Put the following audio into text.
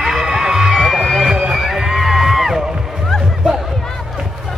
ระวังครับระวังครับครับผม ไป